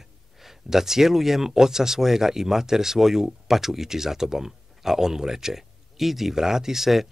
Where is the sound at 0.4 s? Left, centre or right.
Centre.